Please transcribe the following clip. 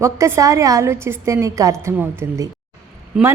ఒక్కసారి ఆలోచిస్తే నీకు అర్థమవుతుంది.